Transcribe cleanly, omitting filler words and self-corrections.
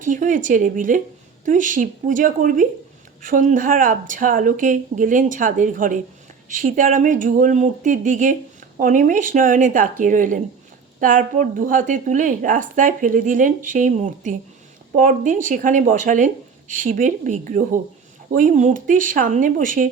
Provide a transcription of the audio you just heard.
কি হয়েছে রে বিলে, তুই শিব পূজা করবি? সন্ধ্যার আবঝা আলোকে গেলেন ছাদের ঘরে। সীতারামের যুগল মূর্তির দিকে অনিমেষ নয়নে তাকিয়ে রইলেন। তারপর দুহাতে তুলে রাস্তায় ফেলে দিলেন সেই মূর্তি। পরদিন সেখানে বসালেন শিবের বিগ্রহ। ওই মূর্তির সামনে বসে।